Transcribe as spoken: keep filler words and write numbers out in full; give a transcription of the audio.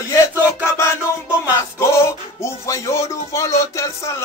Yeto kabanon bon masko. Ou voyez devant l'hôtel.